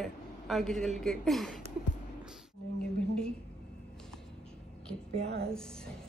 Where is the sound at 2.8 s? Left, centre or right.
Centre.